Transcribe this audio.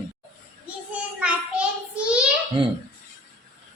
This is my pencil.